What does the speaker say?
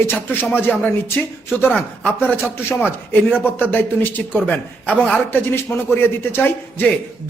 এই ছাত্র সমাজে আমরা নিচ্ছি। সুতরাং আপনারা ছাত্র সমাজ এই নিরাপত্তার দায়িত্ব নিশ্চিত করবেন। এবং আরেকটা জিনিস মনে করিয়ে দিতে চাই যে